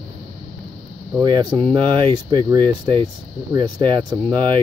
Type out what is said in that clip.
But we have some nice big rheostats, some nice